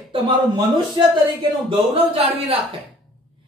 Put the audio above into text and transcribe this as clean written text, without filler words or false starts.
તમારું મનુષ્ય તરીકેનું ગૌરવ જાળવી રાખે.